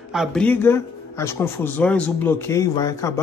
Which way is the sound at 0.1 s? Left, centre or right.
Centre.